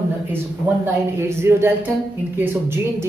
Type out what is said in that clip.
is 1980 Dalton. In case of gene